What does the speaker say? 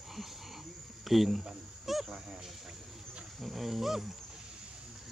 ភីន បានក្លាហាន។ អី។